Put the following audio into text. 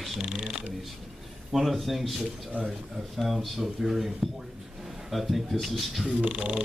St. Anthony's. One of the things that I found so very important, I think this is true of all